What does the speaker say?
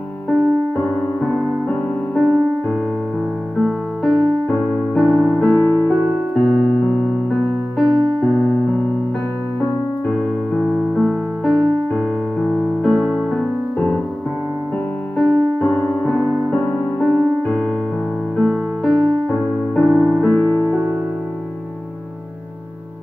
(no speech)